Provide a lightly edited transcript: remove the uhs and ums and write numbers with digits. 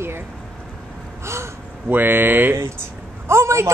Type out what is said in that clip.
Here. Wait. Oh my.